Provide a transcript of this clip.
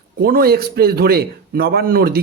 কোনো এক্সপ্রেস ধরে নবান্নর দিকে।